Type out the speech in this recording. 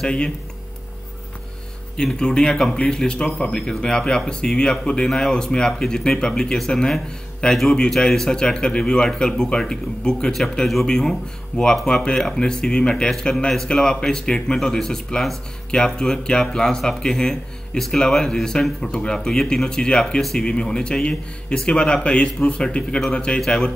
चाहिए, including a complete list of publication। तो यहाँ पे आपके सीवी आपको देना है और उसमें आपके जितने पब्लिकेशन है, चाहे जो भी हो, चाहे research article, review article, book article, book chapter जो भी हो, वो आपको यहाँ पे अपने सीवी में अटैच करना है। इसके अलावा आपका स्टेटमेंट और रिसर्च प्लान्स, कि आप जो है क्या प्लान्स आपके हैं। इसके अलावा रिसेंट फोटोग्राफ, तो ये तीनों चीज़ें आपके सीवी में होने चाहिए। इसके बाद आपका age proof certificate होना चाहिए, चाहे वो